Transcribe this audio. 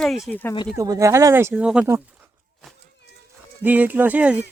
જાય છે ફેમિલી, તો બધા હાલા જાય છે. લોકો તો દી એટલો છે હજી.